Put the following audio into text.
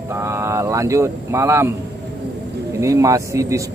Kita lanjut malam. Ini masih di.